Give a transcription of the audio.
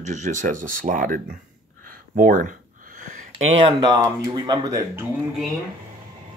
It just has a slotted board. And you remember that Doom game?